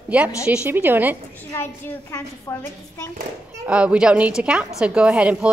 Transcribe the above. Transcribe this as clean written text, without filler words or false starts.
Yep, she should be doing it. Should I do count to 4 with this thing? We don't need to count, so go ahead and pull